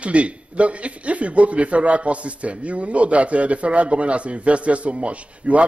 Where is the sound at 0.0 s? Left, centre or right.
Right.